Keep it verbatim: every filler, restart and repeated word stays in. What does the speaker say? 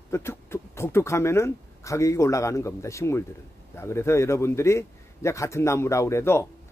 또 독특하면은 가격이 올라가는 겁니다, 식물들은. 자, 그래서 여러분들이 이제 같은 나무라고 그래도.